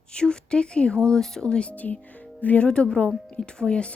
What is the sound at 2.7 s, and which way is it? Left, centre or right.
A woman's voice, centre.